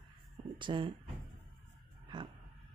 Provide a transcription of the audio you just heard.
5针，好。